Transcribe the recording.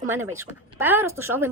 У мене вийшло. Тепер розташовуємо.